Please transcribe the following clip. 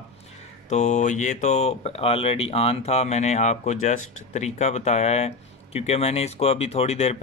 तो ये तो ऑलरेडी ऑन था, मैंने आपको जस्ट तरीका बताया है क्योंकि मैंने इसको अभी थोड़ी देर।